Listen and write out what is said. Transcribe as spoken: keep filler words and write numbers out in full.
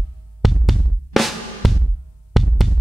(no speech)